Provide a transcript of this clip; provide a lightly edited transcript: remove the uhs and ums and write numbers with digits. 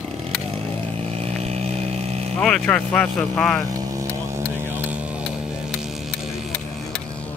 I want to try flaps up high.